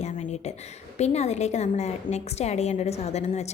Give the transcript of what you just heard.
വേണ്ടിയിട്ട്. പിന്നെ അതിലേക്ക് നമ്മൾ നെക്സ്റ്റ് ആഡ് ചെയ്യേണ്ട ഒരു സാധനം എന്ന് വെച്ചാൽ.